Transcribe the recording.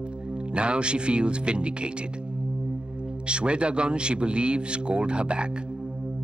Now she feels vindicated. Shwedagon, she believes, called her back.